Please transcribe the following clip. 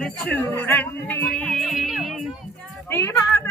చూడండి.